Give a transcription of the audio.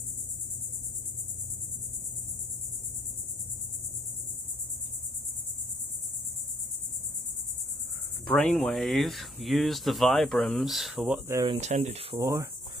Brainwavz use the Vibrams for what they're intended for.